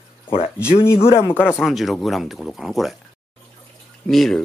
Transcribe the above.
これ。12g から 36g ってことかな、これ。見える？